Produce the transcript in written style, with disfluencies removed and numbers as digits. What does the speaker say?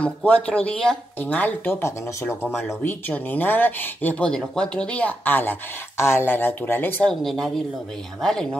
4 días en alto para que no se lo coman los bichos ni nada, y después de los 4 días a la naturaleza donde nadie lo vea, ¿vale? No.